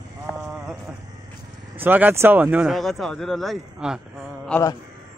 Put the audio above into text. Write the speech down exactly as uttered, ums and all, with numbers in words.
स्वागत छ भन्नु न। स्वागत छ हजुरहरूलाई। अब।